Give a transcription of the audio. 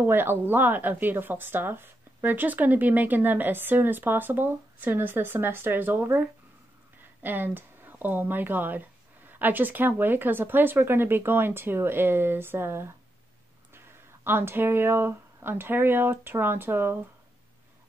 Away a lot of beautiful stuff. We're just going to be making them as soon as possible, as soon as the semester is over. And oh my god, I just can't wait, because the place we're going to be going to is Ontario, Toronto,